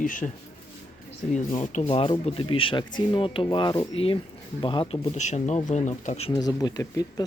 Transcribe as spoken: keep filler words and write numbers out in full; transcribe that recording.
Більше різного товару, буде більше акційного товару і багато буде ще новинок. Так що не забудьте підписатися.